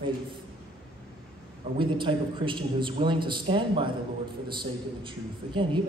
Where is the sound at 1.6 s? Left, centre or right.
Centre.